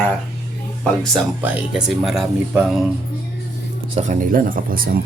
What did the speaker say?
Pagsampay kasi marami pang sa kanila nakapasampay.